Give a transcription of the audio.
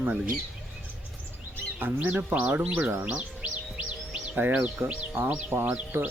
നൽകി. അങ്ങനെ പാടുമ്പോഴാണ് അയാൾക്ക് ആ പാട്ട്.